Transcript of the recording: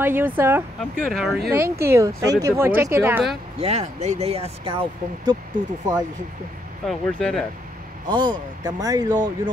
Are you, sir? I'm good. How are you? Thank you. Thank you So did the boys for checking out. build that? Yeah, they are scout from Troop 2 to 5. Oh, where's that at? Oh, Camarillo, you know.